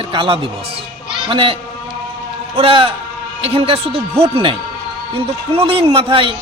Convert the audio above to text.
কালা দিবস, মানে ওরা এখানকার শুধু ভোট নেয়, কিন্তু কোনোদিন মাথায়।